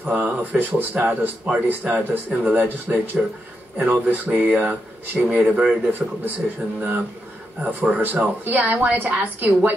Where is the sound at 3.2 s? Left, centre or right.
Centre.